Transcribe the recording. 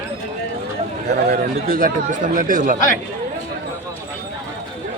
82కి కట్టిస్తాంటే.